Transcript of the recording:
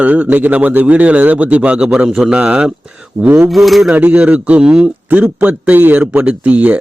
இன்னைக்கு நம்ம இந்த வீடியோவில் எதை பற்றி பார்க்க போகிறோம் சொன்னால், ஒவ்வொரு நடிகருக்கும் திருப்பத்தை ஏற்படுத்திய,